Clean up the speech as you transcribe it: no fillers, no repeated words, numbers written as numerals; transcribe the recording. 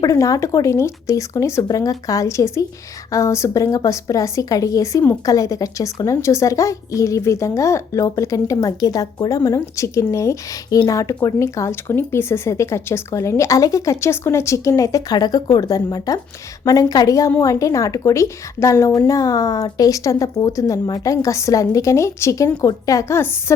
ఇప్పుడు నాటుకోడిని తీసుకుని శుభ్రంగా కాల్చేసి శుభ్రంగా పసుపు రాసి కడిగేసి ముక్కలు అయితే కట్ చేసుకున్నాం. చూసారుగా, ఈ విధంగా లోపలికంటే మగ్గేదాకా కూడా మనం చికెన్ని ఈ నాటుకోడిని కాల్చుకుని పీసెస్ అయితే కట్ చేసుకోవాలండి. అలాగే కట్ చేసుకున్న చికెన్ అయితే కడగకూడదు అనమాట. మనం కడిగాము అంటే నాటుకోడి దానిలో ఉన్న టేస్ట్ అంతా పోతుందనమాట. ఇంకా అసలు అందుకనే చికెన్ కొట్టాక అస్సలు.